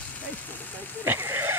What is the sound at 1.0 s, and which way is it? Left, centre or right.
Speech, right.